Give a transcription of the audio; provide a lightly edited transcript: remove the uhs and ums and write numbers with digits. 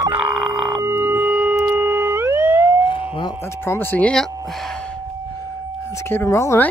Well, that's promising, yeah. Let's keep them rolling, eh?